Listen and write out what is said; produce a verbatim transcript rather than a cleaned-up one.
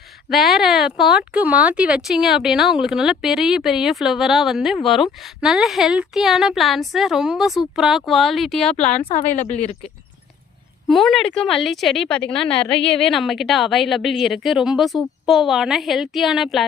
வேறு பாட்க்கு மாற்றி வச்சிங்க அப்படின்னா உங்களுக்கு நல்ல பெரிய பெரிய ஃப்ளவராக வந்து வரும். நல்ல ஹெல்த்தியான பிளான்ட்ஸு, ரொம்ப சூப்பராக குவாலிட்டியாக பிளான்ட்ஸ் அவைலபிள் இருக்குது. மூணு அடுக்கு மல்லி செடி பார்த்திங்கன்னா நிறையவே நம்மக்கிட்ட அவைலபிள் இருக்குது. ரொம்ப சூப்பர்வான ஹெல்த்தியான பிளான்ட்.